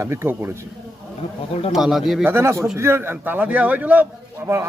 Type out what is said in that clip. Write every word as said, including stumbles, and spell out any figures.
বিক্ষোভ করেছি। তালা দিয়ে তাদের না সবজি তালা দেওয়া হয়েছিল আবার।